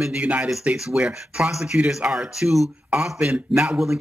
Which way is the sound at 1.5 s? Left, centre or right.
Centre.